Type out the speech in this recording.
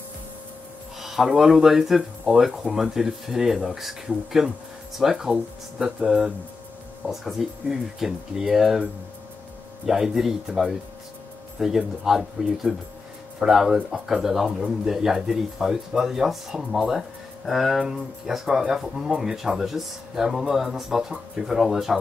Hallo, hallo da, YouTube, og velkommen til Fredagskroken, som er kalt dette, hva skal jeg si, ukentlige jeg driter meg ut-tingen her på YouTube. For det er jo akkurat det det handler om, det jeg driter meg ut. Men ja, samme det. Jeg har fått mange challenges. Jeg må nesten bare takke for alle.